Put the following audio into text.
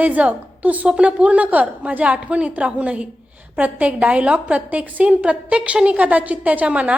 जग, तू स्वप्न पूर्ण कर, माझ्या आठवणीत राहूनही. प्रत्येक डायलॉग, प्रत्येक सीन, प्रत्येक क्षणी कदाचित त्याच्या मनात.